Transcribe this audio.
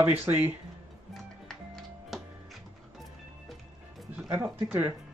Obviously, I don't think they're.